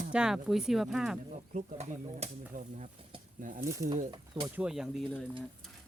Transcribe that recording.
จ้าปุ๋ยชีวภาพ แล้วก็คลุกกับดินนะครับคุณผู้ชมนะครับนะอันนี้คือตัวช่วยอย่างดีเลยนะฮะ